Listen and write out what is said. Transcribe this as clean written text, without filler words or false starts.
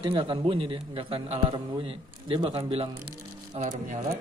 Dia nggak akan bunyi, dia nggak akan alarm bunyi. Dia bakal bilang alarm nyala.